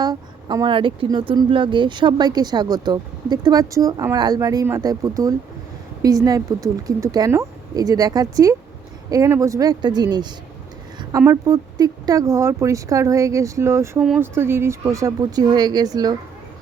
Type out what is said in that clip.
আমার আরেকটি নতুন ব্লগে সবাইকে স্বাগত। দেখতে পাচ্ছ আমার আলমারির মাথায় পুতুল, বিছনায় পুতুল, কিন্তু কেন? এই যে দেখাচ্ছি, এখানে বসবে একটা জিনিস। আমার প্রত্যেকটা ঘর পরিষ্কার হয়ে গেছিলো, সমস্ত জিনিস পোছাপুছি হয়ে গেছিলো।